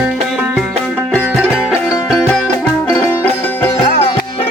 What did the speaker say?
দেখি।